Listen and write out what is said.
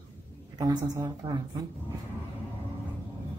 Akan langsung saya tuangkan.